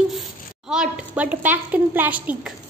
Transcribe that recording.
Hot but packed in plastic.